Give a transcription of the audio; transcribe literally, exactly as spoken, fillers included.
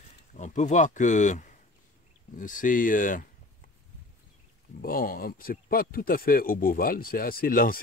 On peut voir que c'est euh, bon, c'est pas tout à fait obovale, c'est assez lancé.